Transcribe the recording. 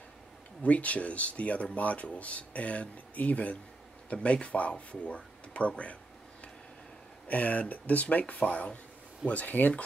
reaches the other modules and even the makefile for the program. And this makefile was hand